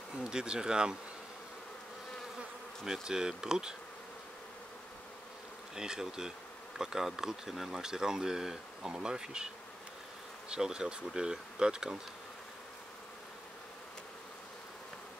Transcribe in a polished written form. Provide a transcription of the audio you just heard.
Dit is een raam met broed. Eén grote plakkaat broed en dan langs de randen allemaal larfjes. Hetzelfde geldt voor de buitenkant.